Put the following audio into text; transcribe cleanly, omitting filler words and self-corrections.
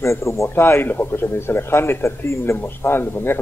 תרומותי לכל קדשי בני ישראל, לך נתתים למשכן לבניך.